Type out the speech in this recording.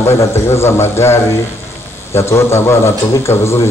Ambayo inatengeneza magari ya Toyota ambayo yanatumika vizuri.